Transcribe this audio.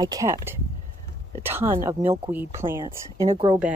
I kept a ton of milkweed plants in a grow bag.